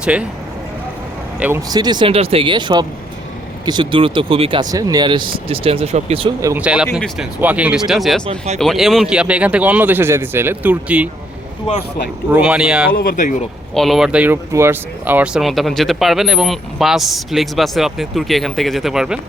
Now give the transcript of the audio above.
এবং city centre থেকে সব কিছু দূরত্ব খুবই কাছে, নিয়ারেস্ট ডিস্টেন্সে সব কিছু। এবং চাইলে আপনি distance, walking distance, yes. এবং এমনকি আপনি এখান থেকে অন্য দেশে যেতে চাইলে তুর্কি, 2 hours flight. Romania, all over the Europe. All over the Europe 2 আওয়ার্সের মধ্যে আপনি যেতে পারবেন। এবং বাস, ফ্লিক্স বাসে আপনি তুর্কি এখান থেকে যেতে পারবেন।